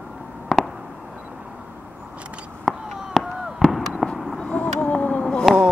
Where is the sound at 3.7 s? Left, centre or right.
Centre.